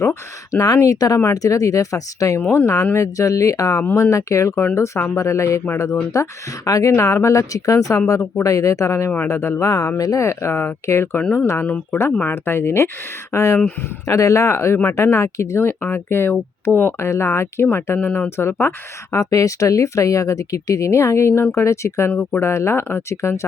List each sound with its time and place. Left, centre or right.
0.0 s speech: left
0.8 s speech: left
4.5 s speech: left
6.7 s speech: left
6.9 s speech: left
11.6 s speech: left
12.2 s speech: left
19.1 s speech: left
22.1 s speech: left
22.4 s speech: left